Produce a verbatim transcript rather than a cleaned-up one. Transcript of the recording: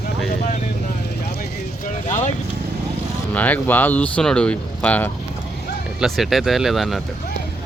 నాయక్ బాగా చూస్తున్నాడు, ప- ఎట్లా సెట్ అవుతుందా లేదా అన్నట్టు.